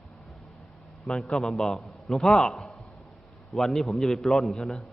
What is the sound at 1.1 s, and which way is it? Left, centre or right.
A man's voice, centre.